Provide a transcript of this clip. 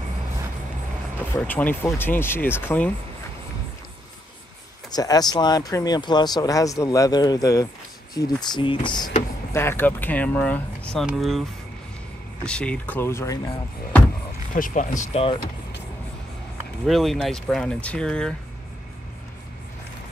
But for a 2014, she is clean. It's an S-Line Premium Plus, so it has the leather, the heated seats, backup camera, sunroof. The shade closed right now. Push button start. Really nice brown interior.